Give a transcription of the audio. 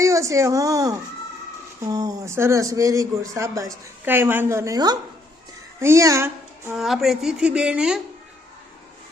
કયો છે? હા, સરસ, વેરી ગુડ, શાબાશ. કાંઈ વાંધો નહીં હો. અહીંયા આપણે તિથિબેને.